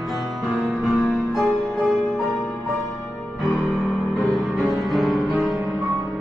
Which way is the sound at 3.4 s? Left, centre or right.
Left.